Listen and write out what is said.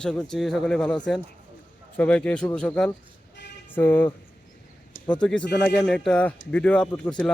আশা করছি সকলে ভালো আছেন। সবাইকে শুভ সকাল। সো গত কিছুদিন আগে আমি একটা ভিডিও আপলোড করছিলাম।